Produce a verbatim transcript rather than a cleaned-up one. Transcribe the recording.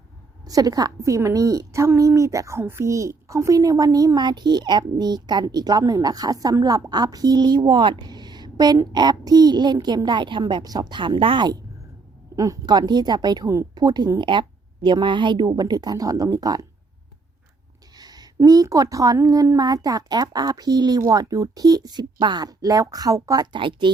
สวัสดีค่ะฟรีมันนี่ช่องนี้มีแต่ของฟรี ของฟรีในวันนี้มาที่แอปนี้กันอีกรอบหนึ่งนะคะสำหรับ RP Reward เป็นแอปที่เล่นเกมได้ทำแบบสอบถามได้ อืมก่อนที่จะไปถึงพูดถึงแอป เดี๋ยวมาให้ดูบันทึกการถอนตรงนี้ก่อน มีกดถอนเงินมาจากแอป RP Reward อยู่ที่ สิบ บาท แล้วเขาก็จ่ายจริง